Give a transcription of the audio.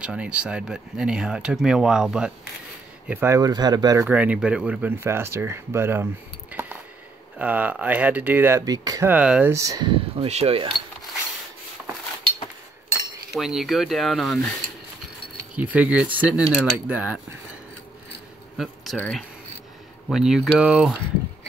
On each side, but anyhow, it took me a while, but if I would have had a better grinding bit, it would have been faster. But I had to do that because, let me show you. When you go down on, you figure it's sitting in there like that. Oh, sorry. When you go